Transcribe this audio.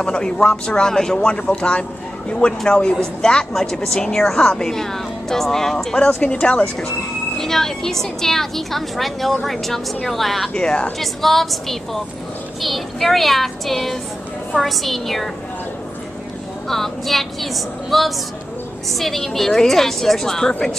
He romps around, has a wonderful time. You wouldn't know he was that much of a senior, huh, baby? No, doesn't act it. What else can you tell us, Kirsten? You know, if you sit down, he comes running over and jumps in your lap. Yeah. Just loves people. He's very active for a senior. Yet he loves sitting and being content There he is. There's his perfect